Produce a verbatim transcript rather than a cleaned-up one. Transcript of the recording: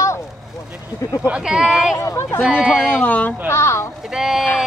OK，生日快乐吗？好，预备。